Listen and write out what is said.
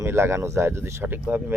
লাগানো যায় যদি সঠিকভাবে।